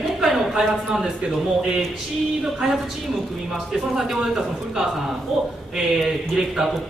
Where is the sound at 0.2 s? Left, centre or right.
Centre.